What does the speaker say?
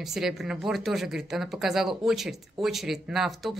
В Серебряный Бор тоже, говорит, она показала очередь на автобус.